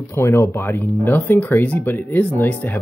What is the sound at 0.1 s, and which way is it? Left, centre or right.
Speech, left.